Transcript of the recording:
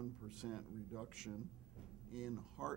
Percent reduction in heart.